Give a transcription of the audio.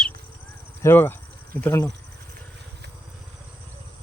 हे बघा मित्रांनो.